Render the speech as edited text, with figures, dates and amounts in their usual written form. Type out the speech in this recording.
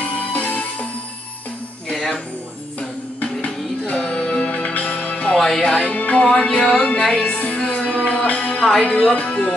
Nghe buồn dần mỹ thơ, hỏi anh có nhớ ngày xưa hai đứa cùng.